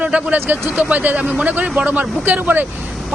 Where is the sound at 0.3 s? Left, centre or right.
Right.